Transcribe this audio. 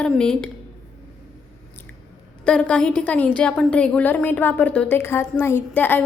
मीठ. तर काही ठिकाणी जे आपण रेग्युलर मीठ वापरतो ते खात नाहीत, त्या.